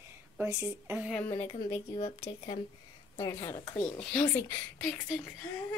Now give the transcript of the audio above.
Or I'm gonna come pick you up to come learn how to clean. And I was like, thanks, thanks.